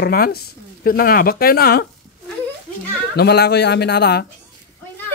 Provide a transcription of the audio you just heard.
Months? Nangabak kayo na, ah. Numala ko yung amin ata.